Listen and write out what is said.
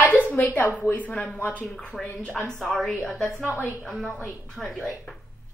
I just make that voice when I'm watching cringe. I'm sorry. That's not like, I'm not like trying to be like.